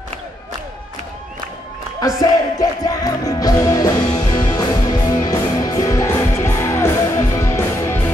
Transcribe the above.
I said, get down, you baby. To that.